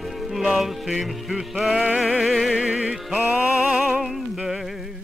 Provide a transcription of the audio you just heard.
Love seems to say someday.